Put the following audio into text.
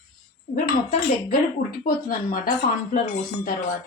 ఇప్పుడు మొత్తం దగ్గర ఉడికిపోతుంది అనమాట కార్న్ఫ్లవర్ పోసిన తర్వాత.